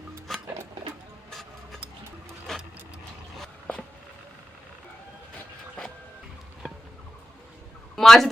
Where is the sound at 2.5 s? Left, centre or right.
Centre.